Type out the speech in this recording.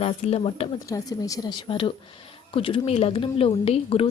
రాశుల్లో మొట్టమొదటి రాశి మేషరాశి వారు. కుజుడు మీ లగ్నంలో ఉండి గురువు.